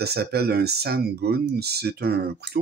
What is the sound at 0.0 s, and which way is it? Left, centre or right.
Speech, right.